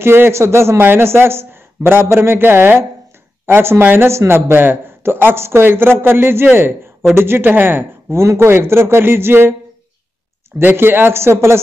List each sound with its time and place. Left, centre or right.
0.0 s speech: right
8.2 s speech: right
10.6 s speech: right